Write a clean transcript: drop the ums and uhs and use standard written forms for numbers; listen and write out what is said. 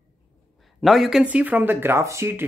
Now you can see from the graph sheet